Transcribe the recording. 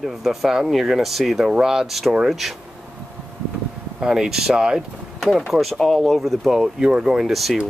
Of the fountain, you're going to see the rod storage on each side. Then of course all over the boat you are going to see